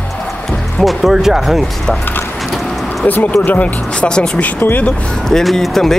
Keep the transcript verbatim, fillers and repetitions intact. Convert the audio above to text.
Motor de arranque, tá? Esse motor de arranque está sendo substituído. Ele também